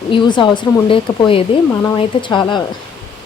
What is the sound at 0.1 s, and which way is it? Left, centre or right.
Speech, centre.